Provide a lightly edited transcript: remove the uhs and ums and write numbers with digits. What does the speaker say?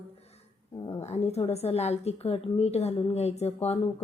आणि थोडंसं लाल तिखट, मीठ घालून घ्यायचं. कॉर्न.